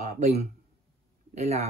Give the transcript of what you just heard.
Bình. Đây là.